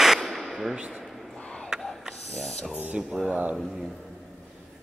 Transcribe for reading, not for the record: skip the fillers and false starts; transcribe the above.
First. Yeah, it's super loud in here.